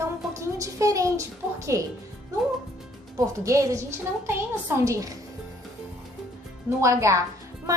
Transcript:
É um pouquinho diferente, por quê? No português a gente não tem o som de R no H,